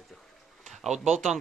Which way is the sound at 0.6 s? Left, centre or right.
Centre.